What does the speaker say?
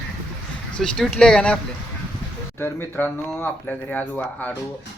सृष्टी उठले का नाही आपले? तर मित्रांनो, आपल्या घरी आज आडू.